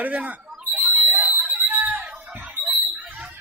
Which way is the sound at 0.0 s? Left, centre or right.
Right.